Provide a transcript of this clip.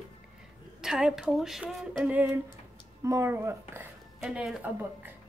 Typhlosion, and then Marowak, and then a book.